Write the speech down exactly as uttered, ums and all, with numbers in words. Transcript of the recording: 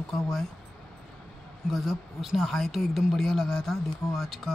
रुका हुआ है, गजब। उसने हाई तो एकदम बढ़िया लगाया था। देखो आज का।